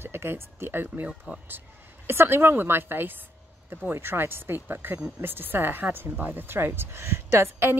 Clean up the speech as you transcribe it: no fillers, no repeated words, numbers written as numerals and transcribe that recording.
Against the oatmeal pot. Is something wrong with my face? The boy tried to speak but couldn't. Mr. Sayer had him by the throat. Does any